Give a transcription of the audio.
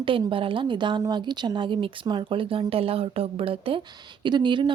ಏನು ಬರಲ್ಲ, ನಿಧಾನವಾಗಿ ಚೆನ್ನಾಗಿ ಮಿಕ್ಸ್ ಮಾಡ್ಕೊಳ್ಳಿ, ಗಂಟೆಲ್ಲ ಹೊರಟೋಗ್ಬಿಡುತ್ತೆ. ಇದು ನೀರಿನ.